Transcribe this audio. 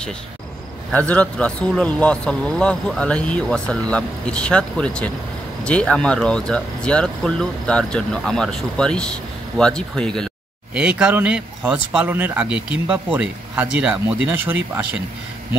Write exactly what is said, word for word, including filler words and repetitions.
শেষ। হজরত রাসূলুল্লাহ সাল্লাল্লাহু আলাইহি ওয়াসাল্লাম ইরশাদ করেছেন, যে আমার রওজা জিয়ারত করল তার জন্য আমার সুপারিশ ওয়াজিব হয়ে গেল। এই কারণে হজ পালনের আগে কিংবা পরে হাজিরা মদিনা শরীফ আসেন।